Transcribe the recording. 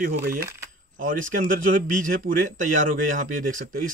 हो गई है और इसके अंदर जो है बीज है पूरे तैयार हो गए, यहाँ पे ये देख सकते हो।